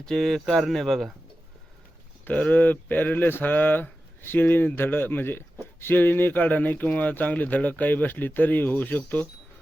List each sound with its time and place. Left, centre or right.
0.0 s speech: centre
2.2 s speech: left